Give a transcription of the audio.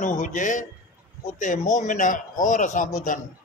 هجي، اتي مؤمن غور سان ٻڌن.